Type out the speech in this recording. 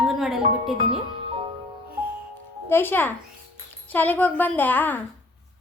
ಅಂಗನವಾಡಿಯಲ್ಲಿ ಬಿಟ್ಟಿದ್ದೀನಿ. ಜೈಶಾ, ಶಾಲೆಗೆ ಹೋಗಿ ಬಂದೆ?